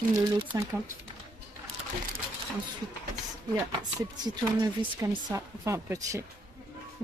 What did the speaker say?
Le lot de 50. Ensuite, il y a ces petits tournevis comme ça. Enfin, petits.